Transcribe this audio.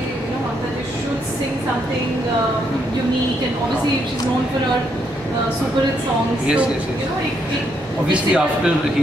Mamta ji should sing something unique, and obviously she's known for her super hit songs. So, Yes. Obviously, after he.